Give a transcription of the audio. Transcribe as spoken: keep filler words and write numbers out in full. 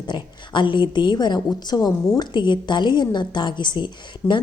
ಅಲ್ಲಿ ದೇವರ ಉತ್ಸವ ಮೂರ್ತಿಗೆ ತಲೆಯನ್ನು ತಾಗಿಸಿ.